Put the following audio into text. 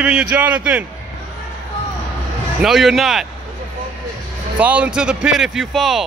In you, Jonathan. No, you're not. Fall into the pit if you fall.